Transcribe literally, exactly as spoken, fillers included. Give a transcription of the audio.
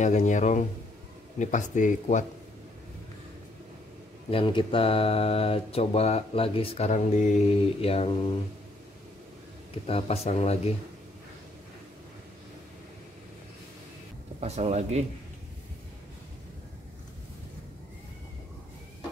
Agak nyerong, ini pasti kuat. Dan kita coba lagi sekarang di yang kita pasang lagi. Kita pasang lagi.